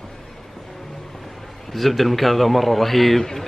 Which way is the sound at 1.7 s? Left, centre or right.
Centre.